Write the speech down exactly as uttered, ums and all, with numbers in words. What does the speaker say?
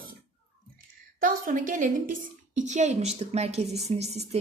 Daha sonra gelelim, biz ikiye ayırmıştık merkezi sinir sistemi.